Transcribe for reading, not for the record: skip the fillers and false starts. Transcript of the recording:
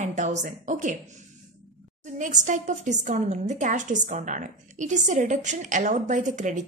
9,000. Okay, next type of discount എന്ന് പറയുന്നത് cash discount ആണ്. It is a reduction allowed by the credit.